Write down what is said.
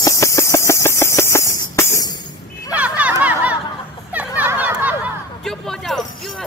就不叫。